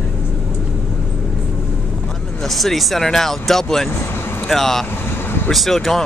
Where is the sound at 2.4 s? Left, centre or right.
Centre.